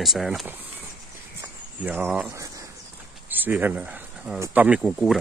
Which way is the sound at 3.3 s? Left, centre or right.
Right.